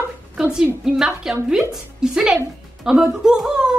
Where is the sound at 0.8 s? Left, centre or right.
Centre.